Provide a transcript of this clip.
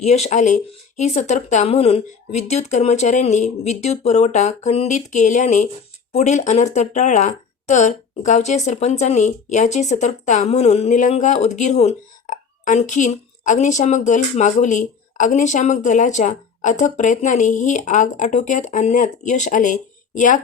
यश आले. ही सतर्कता म्हणून विद्युत कर्मचाऱ्यांनी विद्युत पुरवठा खंडित केल्याने पुढील अनर्थ टळला. तर गावचे सरपंचांनी याची सतर्कता म्हणून निलंगा उदगीरहून आणखीन अग्निशामक दल मागवली. अग्निशामक दलाच्या अथक प्रयत्नांनी ही आग आटोक्यात आणण्यात यश आले. या.